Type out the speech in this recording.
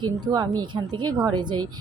কিন্তু আমি এখান থেকে ঘরে যাই।